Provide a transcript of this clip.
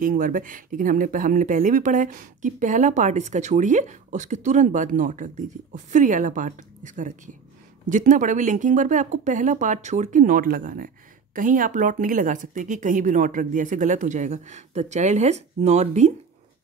Verb है, लेकिन हमने पहले भी पढ़ा है कि पहला पार्ट इसका छोड़िए, उसके तुरंत बाद नॉट रख दीजिए और फिर ये वाला पार्ट इसका रखिए। जितना बड़ा भी लिंकिंग वर्ब है, आपको पहला पार्ट छोड़ के नॉट लगाना है। कहीं आप नॉट नहीं लगा सकते कि कहीं भी नॉट रख दिया, ऐसे गलत हो जाएगा। The child has not been।